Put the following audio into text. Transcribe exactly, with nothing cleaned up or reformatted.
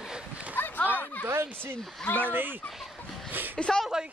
I'm dancing, Mummy. It sounds like.